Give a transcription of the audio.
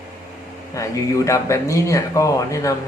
อยู่ๆดับแบบนี้เนี่ยก็แนะนำ